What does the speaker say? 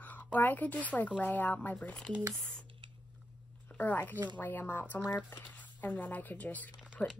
Or I could just like lay out my Burt's Bees, or I could just lay them out somewhere, and then I could just put